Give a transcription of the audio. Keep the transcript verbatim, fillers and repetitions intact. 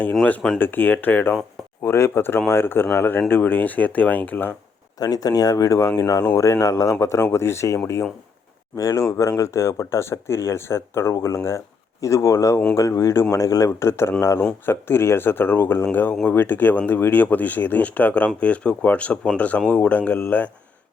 இன்வெஸ்ட்மெண்ட்டுக்கு ஏற்ற இடம். ஒரே பத்திரமாக இருக்கிறதுனால ரெண்டு வீடையும் சேர்த்தே வாங்கிக்கலாம். தனித்தனியாக வீடு வாங்கினாலும் ஒரே நாளில் தான் பத்திரம் பதிவு செய்ய முடியும். மேலும் விவரங்கள் தேவைப்பட்டால் சக்தி ரியல்ஸை தொடர்பு கொள்ளுங்கள். இதுபோல் உங்கள் வீடு மனைகளை விற்றுத்தரனாலும் சக்தி ரியல்ஸை தொடர்பு கொள்ளுங்கள். உங்கள் வீட்டுக்கே வந்து வீடியோ பதிவு செய்து இன்ஸ்டாகிராம், ஃபேஸ்புக், வாட்ஸ்அப் போன்ற சமூக ஊடகங்களில்.